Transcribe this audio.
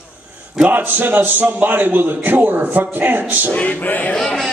God sent us somebody with a cure for cancer. Amen.